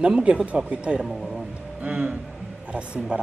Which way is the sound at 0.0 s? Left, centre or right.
Centre.